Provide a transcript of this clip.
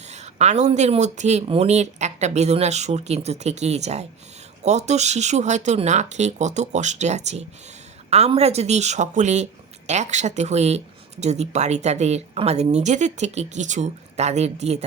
আনন্দের মধ্যে মনের একটা বেদনার সুর কিন্তু থেকেই যায়। কত শিশু হয়তো না খেয়ে কত কষ্টে আছে। আমরা যদি সকলে একসাথে হয়ে যদি পারি তাদের আমাদের নিজেদের থেকে কিছু তাদের দিয়ে।